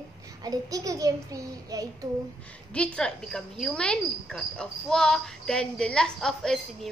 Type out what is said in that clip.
Ada tiga game free iaitu Detroit Become Human, God of War dan The Last of Us.